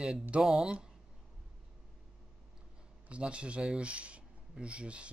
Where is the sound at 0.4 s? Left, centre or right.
Centre.